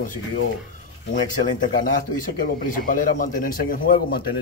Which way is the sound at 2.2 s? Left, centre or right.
Left.